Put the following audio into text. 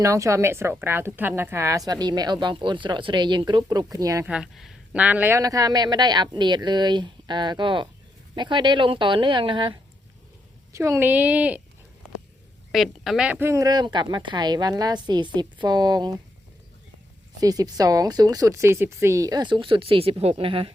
น้องชอแม่สระกราวทุกท่านนะคะ สวัสดีแม่เอาบองปูนสระเสรยังกรุบกรุบเคนียนะคะ นานแล้วนะคะ แม่ไม่ได้อัปเดตเลยก็ไม่ค่อยได้ลงต่อเนื่องนะคะ ช่วงนี้ เป็ดแม่เพิ่งเริ่มกลับมาไข่วันละ40 ฟอง 42 สูงสุด 44 เออสูงสุด 46 นะคะ